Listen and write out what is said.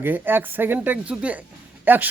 এক সেকেন্ডে যদি 100।